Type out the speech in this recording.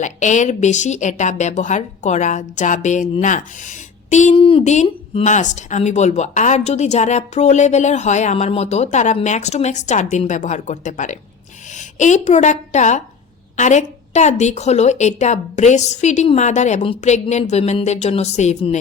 এর বেশি এটা ব্যবহার করা যাবে না। 3 দিন মাস্ট আমি বলবো। আর যদি যারা প্রো লেভেলের হয় আমার মতো, তারা max two max 4 দিন ব্যবহার করতে পারে। এই প্রোডাক্টটা আরেকটা দিক হলো, এটা breast feeding mother এবং প্রেগনেন্ট উইমেনদের জন্য সেফ নেই।